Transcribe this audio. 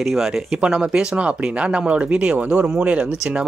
தெரிவாரு. இப்போ நம்ம பேசணும் அப்படின்னா நம்மளோட வீடியோ வந்து ஒரு மூலையில வந்து சின்னமா.